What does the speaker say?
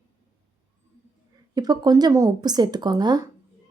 இப்போ கொஞ்சமாக உப்பு சேர்த்துக்கோங்க.